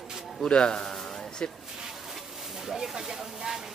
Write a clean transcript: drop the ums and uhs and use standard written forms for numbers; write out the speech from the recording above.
Udah, sip.